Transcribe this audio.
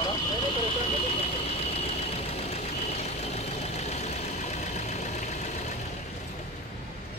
(no speech)